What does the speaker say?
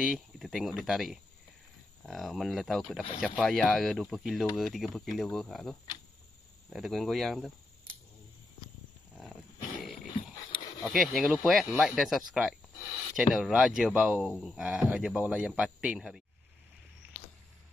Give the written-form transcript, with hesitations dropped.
Kita tengok dia tarik. Mana tahu kot dapat capai ke 20 kilo ke 30 kilo ke. Ha, tu. Ada goyang-goyang tu. Okey. Okey, jangan lupa like dan subscribe channel Raja Baung. Raja Baung layan patin hari.